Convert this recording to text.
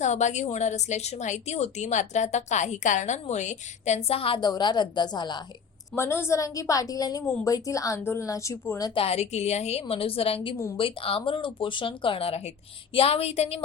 सहभागी होणार असल्याची माहिती होती, मात्र आता काही कारणांमुळे त्यांचा हा दौरा रद्द झाला आहे. मनोज जरांगे पाटील यांनी मुंबईतील आंदोलनाची पूर्ण तयारी केली आहे. मनोज जरांगे मुंबईत आमरण उपोषण करणार आहेत. यावेळी त्यांनी